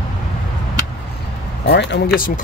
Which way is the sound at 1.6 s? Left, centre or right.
Left.